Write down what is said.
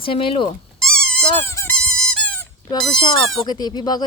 ใช่ไหมลูก ก็ พี่บอสก็ชอบปกติพี่บอสก็